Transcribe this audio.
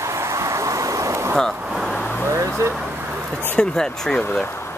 Huh. Where is it? It's in that tree over there.